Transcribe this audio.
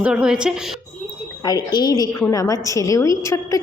হয়েছে। আর এই দেখুন আমার ছেলে ওই ছোট্ট।